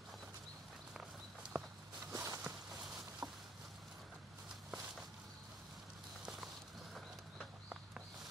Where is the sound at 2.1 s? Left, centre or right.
Right.